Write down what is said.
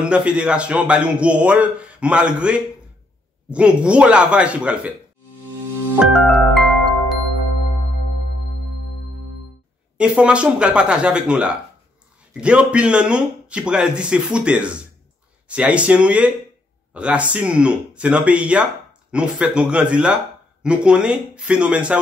Anndan federasyon an, ba li yon gwo wòl, malgre gon gwo lavaj ki pral fèt. Enfòmasyon m pral pataje avèk nou la, gen anpil nan nou ki pral di se foutèz. Se Ayisyen nou ye, rasin nou se nan peyi a, nou fèt nou grandi la, nou konnen fenomèn sa yo.